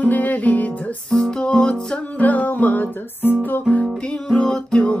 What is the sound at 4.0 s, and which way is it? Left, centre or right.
Music, centre.